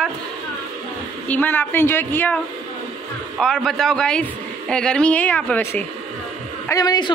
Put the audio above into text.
ईमान, आपने एंजॉय किया? और बताओ गाइस, गर्मी है यहाँ पर वैसे? अच्छा, मैंने।